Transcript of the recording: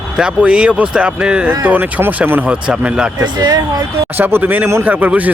তা আপু, এই অবস্থায় আপনি তো অনেক সমস্যা মনে হচ্ছে আপনার লাগতেছে। হয়তো। আশা আপু, তুমি এনে মন খারাপ করে বসে।